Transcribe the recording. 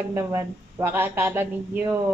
Naman. Baka akala ninyo.